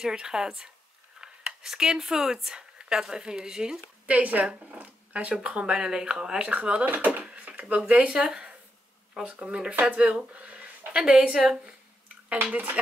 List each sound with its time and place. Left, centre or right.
0.0 s a woman's voice: centre
4.0 s speech: right
5.7 s speech: centre; by 7.2 s right
7.2 s a sound: right
7.7 s a woman's voice: right